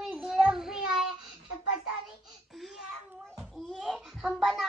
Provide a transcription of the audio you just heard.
भी आया है, पता नहीं ये हम बना।